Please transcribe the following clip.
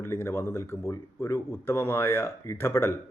ഇങ്ങനെ വന്നു നിൽക്കുമ്പോൾ ഒരു ഉത്തമമായ ഇടപെടൽ.